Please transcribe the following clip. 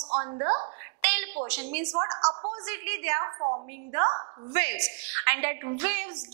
On the tail portion, means what? Oppositely they are forming the waves, and that waves.